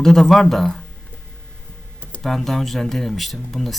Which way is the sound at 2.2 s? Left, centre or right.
Centre.